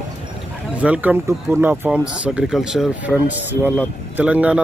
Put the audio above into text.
Welcome to Purna farms agriculture. Friends, ఇవాళ తెలంగాణ.